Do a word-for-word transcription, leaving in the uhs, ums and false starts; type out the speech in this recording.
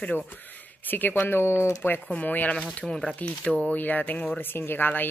Pero sí que cuando, pues como hoy a lo mejor tengo un ratito y la tengo recién llegada y